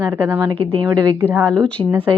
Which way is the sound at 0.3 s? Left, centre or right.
Right.